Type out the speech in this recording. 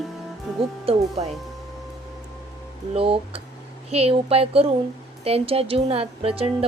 गुप्त उपाय. लोक हे उपाय करून त्यांच्या जीवनात प्रचंड.